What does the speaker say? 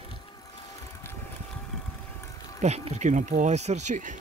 Beh, per chi non può esserci.